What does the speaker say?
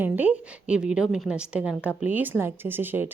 అండి. ఈ వీడియో మీకు నచ్చితే కనుక ప్లీజ్ లైక్ చేసి షేర్.